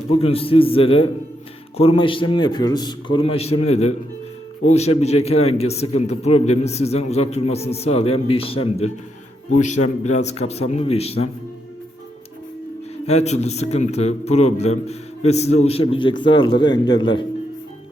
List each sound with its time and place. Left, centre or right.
0.1 s a man's voice: left
13.1 s a man's voice: left